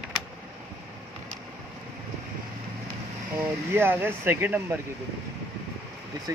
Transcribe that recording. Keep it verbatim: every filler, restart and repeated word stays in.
और ये आ गए सेकंड नंबर के गुरु।